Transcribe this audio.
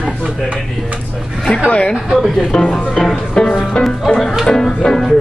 Keep playing.